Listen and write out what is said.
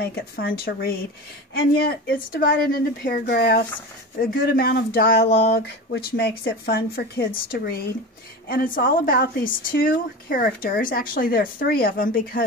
Make it fun to read. And yet it's divided into paragraphs, a good amount of dialogue, which makes it fun for kids to read. And it's all about these two characters. Actually, there are three of them because